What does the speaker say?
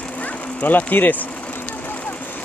No la tires.